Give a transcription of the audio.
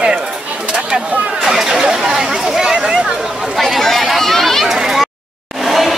รักกัน